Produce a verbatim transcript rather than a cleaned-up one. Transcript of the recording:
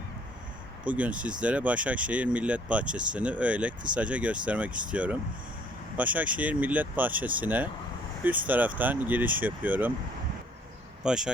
Bugün sizlere Başakşehir Millet Bahçesi'ni öyle kısaca göstermek istiyorum. Başakşehir Millet Bahçesi'ne üst taraftan giriş yapıyorum. Başak